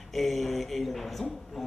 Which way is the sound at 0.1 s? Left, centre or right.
Centre.